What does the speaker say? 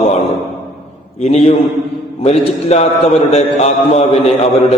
ആണ്. ഇനിയും മരിച്ചിട്ടില്ലാത്തവരുടെ ആത്മാവിനെ അവരുടെ